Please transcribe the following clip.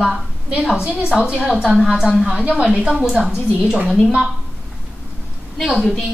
啦，你頭先啲手指喺度震下震下，因為你根本就唔知自己做緊啲乜。呢個叫 D。